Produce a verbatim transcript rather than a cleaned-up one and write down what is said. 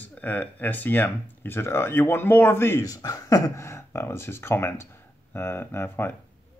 Uh, S E M, he said, oh, you want more of these? That was his comment. Uh, now if I